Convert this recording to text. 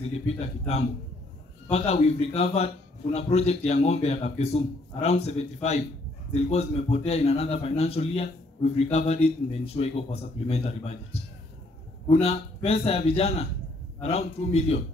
Zilipita kitambo mpaka we've recovered. Kuna project ya ng'ombe ya Kapkesum around 75 zilikuwa zimepotea in another financial year, we've recovered it and ensure iko kwa supplementary budget. Kuna pesa ya vijana around 2 million.